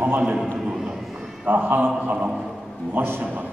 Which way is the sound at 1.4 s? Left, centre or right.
Right.